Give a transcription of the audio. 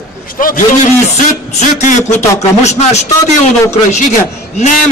Gyönyörű szökőkutakra, most már stadionokra is, igen, nem.